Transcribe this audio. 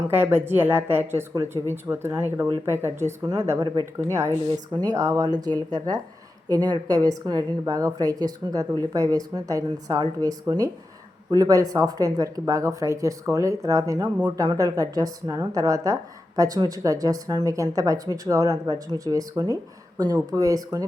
వంకాయ బజ్జీ ఎలా తయారు చేసుకోవాలో చూపించబోతున్నాను. ఇక్కడ ఉల్లిపాయ కట్ చేసుకుని దబర పెట్టుకుని ఆయిల్ వేసుకుని ఆవాలు, జీలకర్ర, ఎండుమిరపకాయ వేసుకుని వాటిని బాగా ఫ్రై చేసుకుని తర్వాత ఉల్లిపాయ వేసుకుని తగినంత సాల్ట్ వేసుకొని ఉల్లిపాయలు సాఫ్ట్ అయ్యేంత వరకు బాగా ఫ్రై చేసుకోవాలి. తర్వాత నేను 3 టమాటాలు కట్ చేస్తున్నాను. తర్వాత పచ్చిమిర్చి కట్ చేస్తున్నాను. మీకు ఎంత పచ్చిమిర్చి కావాలో అంత పచ్చిమిర్చి వేసుకొని కొంచెం ఉప్పు వేసుకొని.